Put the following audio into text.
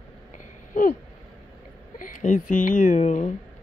I see you.